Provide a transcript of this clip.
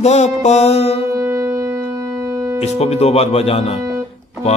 ध प। इसको भी दो बार बजाना। प।